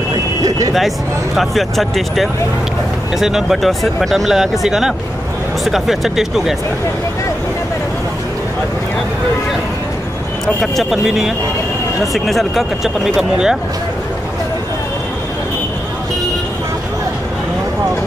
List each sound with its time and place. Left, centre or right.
0.4 s a sound: right
0.7 s speech: centre
10.4 s speech: centre